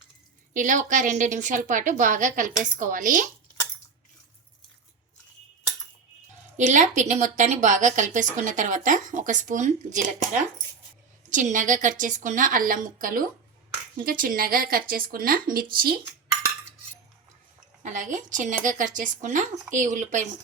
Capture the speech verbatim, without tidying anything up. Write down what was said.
ఇలా ఒక రెండు నిమిషాల పాటు బాగా కలిపేసుకోవాలి. ఇలా పిండి మొత్తాన్ని బాగా కలిపేసుకున్న తర్వాత ఒక స్పూన్ జీలకర్ర, చిన్నగా కట్ చేసుకున్న అల్లం ముక్కలు, ఇంకా చిన్నగా కట్ చేసుకున్న మిర్చి, అలాగే చిన్నగా కట్ చేసుకున్న ఈ ఉల్లిపాయ ముక్కలు.